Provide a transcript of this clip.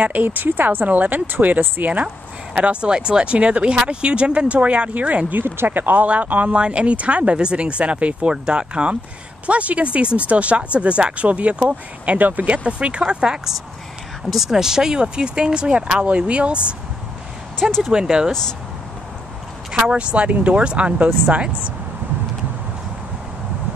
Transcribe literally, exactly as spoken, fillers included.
At a two thousand eleven Toyota Sienna. I'd also like to let you know that we have a huge inventory out here, and you can check it all out online anytime by visiting Santa Fe Ford dot com. Plus, you can see some still shots of this actual vehicle, and don't forget the free Carfax. I'm just gonna show you a few things. We have alloy wheels, tinted windows, power sliding doors on both sides.